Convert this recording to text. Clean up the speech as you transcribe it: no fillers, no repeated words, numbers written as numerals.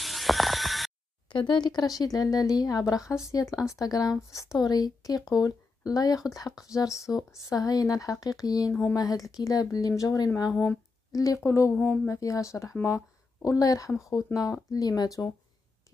كذلك رشيد العلالي عبر خاصية الانستغرام في story كيقول: الله ياخذ الحق في جار السوء، الصهاينة الحقيقيين هما هاد الكلاب اللي مجورين معاهم، اللي قلوبهم ما فيهاش الرحمة، والله يرحم خوتنا اللي ماتوا.